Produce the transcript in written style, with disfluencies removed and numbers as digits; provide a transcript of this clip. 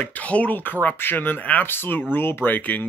Like total corruption and absolute rule breaking.